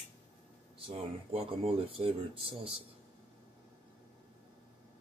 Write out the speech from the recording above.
Some guacamole flavored salsa.